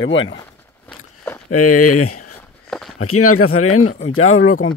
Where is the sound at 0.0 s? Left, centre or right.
Left.